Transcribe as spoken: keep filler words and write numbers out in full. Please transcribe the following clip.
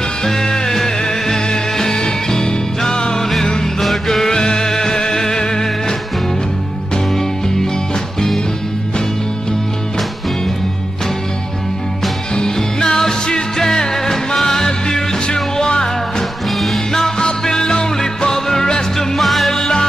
Bed down in the grave. Now she's dead, my future wife. Now I'll be lonely for the rest of my life.